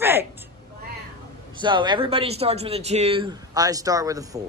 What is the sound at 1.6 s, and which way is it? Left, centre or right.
Speech, centre.